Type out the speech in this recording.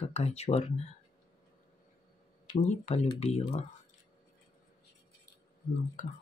Какая черная. Не полюбила. Ну-ка.